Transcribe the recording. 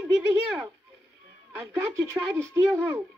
Be the hero. I've got to try to steal home.